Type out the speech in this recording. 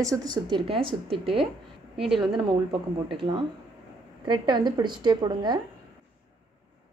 சுற்றிருக்கேன். சுற்றிட்டு நீடில் வந்து நம்ம உள்பக்கம் போட்டுக்கலாம். த்ரெட்டை வந்து பிடிச்சிட்டே போடுங்க.